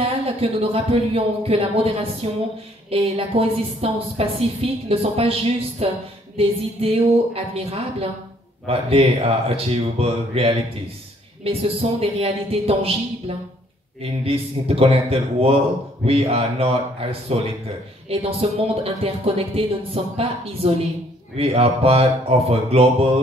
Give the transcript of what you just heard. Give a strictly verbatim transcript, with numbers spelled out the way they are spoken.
Que nous nous rappelions que la modération et la coexistence pacifique ne sont pas juste des idéaux admirables, but they are achievable realities. Mais ce sont des réalités tangibles. In this interconnected world, we are not isolated. Et dans ce monde interconnecté, nous ne sommes pas isolés. We are part of a global